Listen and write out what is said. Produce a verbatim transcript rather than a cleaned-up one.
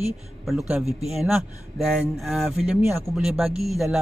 Perlukan V P N lah. Dan uh, filem ni aku boleh bagi dalam